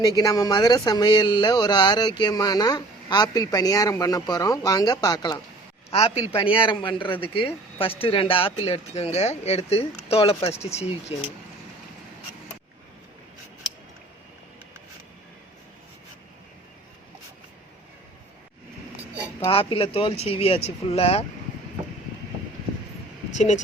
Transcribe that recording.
இன்றைக்கி நம்ம மதுரை சமையலில் ஒரு ஆரோக்கியமான ஆப்பிள் பணியாரம் பண்ண போகிறோம். வாங்க பார்க்கலாம். ஆப்பிள் பணியாரம் பண்ணுறதுக்கு ஃபஸ்ட்டு 2 ஆப்பிள் எடுத்துக்கோங்க. எடுத்து தோலை ஃபஸ்ட்டு சீவிக்கோங்க. இப்போ ஆப்பிளை தோல் சீவியாச்சு ஃபுல்லாக. சின்ன.